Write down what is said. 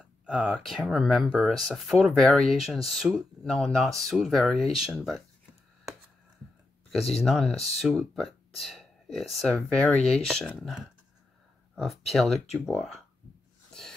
I can't remember. It's a photo variation suit. No, not suit variation, but because he's not in a suit, but it's a variation of Pierre-Luc Dubois.